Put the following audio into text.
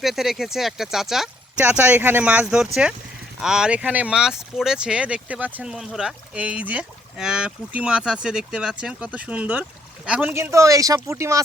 পেতে রেখেছে একটা চাচা। চাচা এখানে মাছ ধরছে, আর এখানে মাছ পড়েছে দেখতে পাচ্ছেন বন্ধুরা। এই যে পুঁটি মাছ আছে দেখতে পাচ্ছেন কত সুন্দর। এখন কিন্তু এইসব পুঁটি মাছ।